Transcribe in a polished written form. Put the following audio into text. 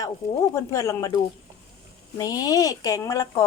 โอ้โหเพื่อนๆลองมาดู นี่แกงมะละกอ